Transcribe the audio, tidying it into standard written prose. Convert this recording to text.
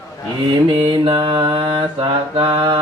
อิมินา สักกา